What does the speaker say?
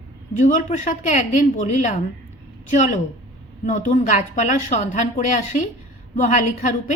যুগলপ্রসাদকে একদিন বলিলাম, চলো নতুন গাছপালার সন্ধান করে আসি মহালিখারূপে।